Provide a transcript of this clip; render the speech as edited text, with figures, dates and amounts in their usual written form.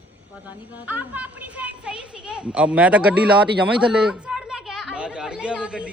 پتہ نہیں کاہ۔ آپاں اپنی سائیڈ صحیح سیگے۔ میں تاں گڈی لاتی جماں ہی تھلے۔ سائیڈ لے گیا۔ میں چڑھ گیا گڈی۔